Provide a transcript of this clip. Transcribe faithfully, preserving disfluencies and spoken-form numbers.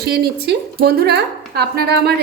নিচ্ছি। বন্ধুরা, আপনারা আমার